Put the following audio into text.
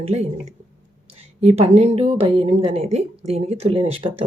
8. ఈ 12/8 అనేది దీనికి తుల్య నిష్పత్తి.